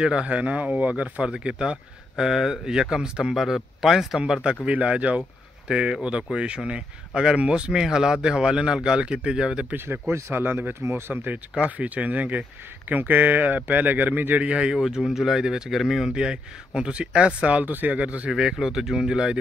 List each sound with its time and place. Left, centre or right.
0.0 s speech: right
1.2 s speech: centre
4.6 s speech: right
9.8 s speech: right
10.8 s speech: right
11.7 s speech: right
14.4 s speech: right; by 16.1 s centre
16.2 s speech: centre
18.3 s speech: centre